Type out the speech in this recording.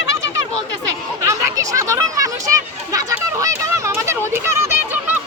রাজাকার বলতেছে। আমরা কি সাধারণ মানুষের রাজাকার হয়ে গেলাম আমাদের অধিকার আদায়ের জন্য?